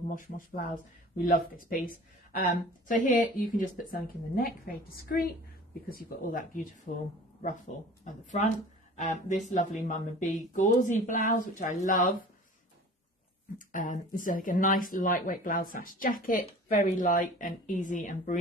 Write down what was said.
Moschmosch blouse. We love this piece. So here you can just put something in the neck, very discreet, because you've got all that beautiful ruffle at the front. This lovely Mama B gauzy blouse, which I love. It's like a nice lightweight blouse slash jacket, very light and easy and